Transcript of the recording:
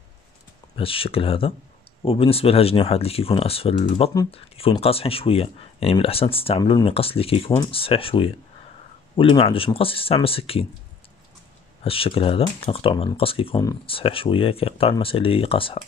بهذا الشكل هذا. وبالنسبة لهاد الجنيوحات اللي كيكونوا أسفل البطن كيكونوا قاصحين شوية، يعني من الأحسن تستعملوا المقص اللي كيكون صحيح شوية، واللي ما عندوش مقص يستعمل سكين. بهذا الشكل هذا كنقطعوا مع المقص كيكون صحيح شوية، كيقطع المسائل اللي هي قاصحة.